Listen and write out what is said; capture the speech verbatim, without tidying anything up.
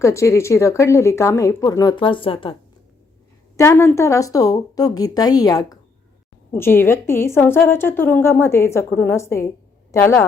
कचेरीची रखडलेली कामे पूर्णत्वास जातात. त्यानंतर असतो तो गीताई याग. जी व्यक्ती संसाराच्या तुरुंगामध्ये जखडून असते त्याला.